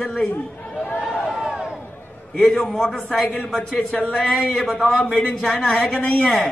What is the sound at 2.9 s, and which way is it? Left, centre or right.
Speech, left.